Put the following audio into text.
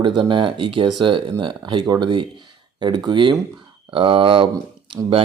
തന്നെ ഈ കേസ് ഇന്ന് ഹൈക്കോടതി എടുക്കുകയും.